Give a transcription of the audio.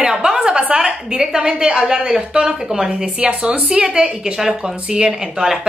Bueno, vamos a pasar directamente a hablar de los tonos, que como les decía son 7 y que ya los consiguen en todas las